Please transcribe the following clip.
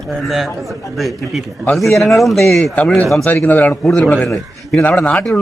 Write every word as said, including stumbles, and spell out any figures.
ഇത് കിട്ടിയില്ല. പകുതി ജനങ്ങളും ഈ തമിഴ് സംസാരിക്കുന്നവരാണ് കൂടുതൽ ഇവിടെ വരുന്നത്. പിന്നെ നമ്മുടെ നാട്ടിലുള്ള.